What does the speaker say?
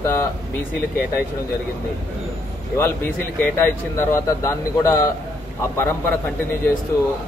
బీసీలు కేటాయించడం జరిగింది. ఇవాళ బీసీలు కేటాయించిన తర్వాత దాన్ని కూడా ఆ పరంపర కంటిన్యూ చేస్తూ.